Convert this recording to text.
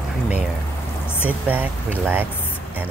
Premiere. Sit back, relax, and